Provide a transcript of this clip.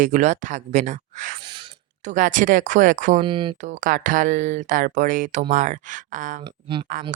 এগুলো আর থাকবে না। তো গাছে দেখো এখন তো কাঁঠাল, তারপরে তোমার আম।